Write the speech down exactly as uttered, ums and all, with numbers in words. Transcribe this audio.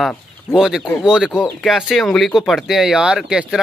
वो देखो, वो देखो कैसे उंगली को पड़ते हैं यार, किस तरह।